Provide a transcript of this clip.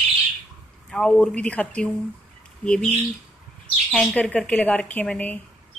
आओ और भी दिखाती हूँ। ये भी हैंग कर करके लगा रखे हैं मैंने।